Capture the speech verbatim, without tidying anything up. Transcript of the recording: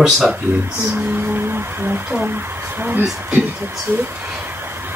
Sapiens. 人間のプラトンとサピたち。